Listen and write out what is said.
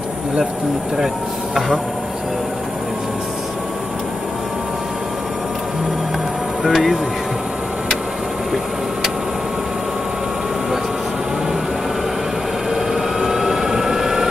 Left and right. So this. Very easy. Right.